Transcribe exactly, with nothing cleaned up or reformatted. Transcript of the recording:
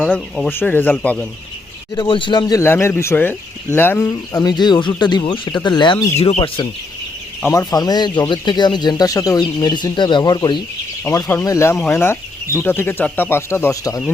আপনারা অবশ্যই রেজাল্ট পাবেন। যেটা বলছিলাম যে ল্যামের বিষয়ে, ল্যাম আমি যেই ওষুধটা দিব সেটাতে lamb zero percent. আমার ফার্মে জবের থেকে আমি জেন্টার সাথে ওই মেডিসিনটা ব্যবহার করি, আমার ফার্মে ল্যাম হয় না। দুটা থেকে চারটা, পাঁচটা, দশটা।